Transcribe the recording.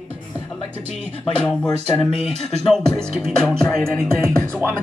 I like to be my own worst enemy. There's no risk if you don't try at anything. So I'ma